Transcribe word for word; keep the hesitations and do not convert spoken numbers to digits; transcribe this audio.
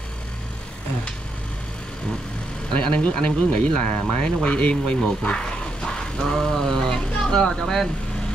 Anh em, anh em cứ anh em cứ nghĩ là máy nó quay im quay mượt thì nó à, chào Ben.